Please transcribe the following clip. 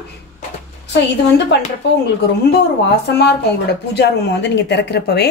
So இது வந்து பண்ணுறப்போ உங்களுக்கு ரொம்ப ஒரு வாசமாக இருக்கும். உங்களோட பூஜா ரூமை வந்து நீங்கள் திறக்கிறப்பவே.